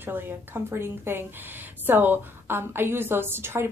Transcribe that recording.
Really a comforting thing. So I use those to try to